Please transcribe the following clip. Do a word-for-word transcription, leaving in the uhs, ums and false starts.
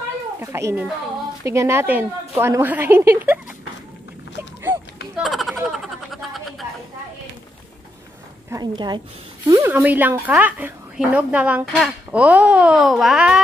Kakainin. Tignan natin kung ano makakainin. Dito, dito. Kain, kain, kain, kain. Kain, kain. Hmm, amoy langka. Hinog na langka. Oh, wow!